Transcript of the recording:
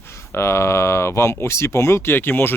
вам усі помилки, які можуть.